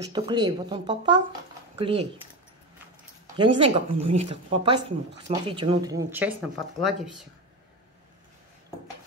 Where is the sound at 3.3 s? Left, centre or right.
Centre.